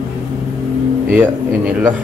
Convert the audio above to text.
Iya, inilah.